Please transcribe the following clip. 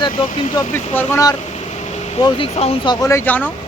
দক্ষিণ 24 পরগনার কৌশিক সাউন্ড সকলেই জানো।